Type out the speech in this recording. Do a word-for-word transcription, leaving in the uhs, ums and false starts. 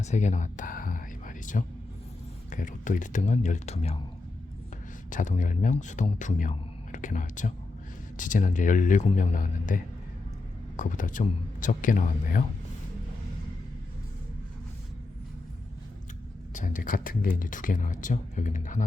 세 개 나왔다 이 말이죠. 로또 일 등은 열두 명, 자동 열 명, 수동 두 명 이렇게 나왔죠. 지지난주에 열일곱 명 나왔는데 그보다 좀 적게 나왔네요. 자, 이제 같은 게 이제 두 개 나왔죠. 여기는 하나.